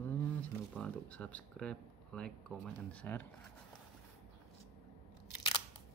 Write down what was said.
Jangan lupa untuk subscribe, like, comment, and share.